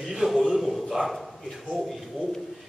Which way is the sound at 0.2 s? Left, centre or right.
Right.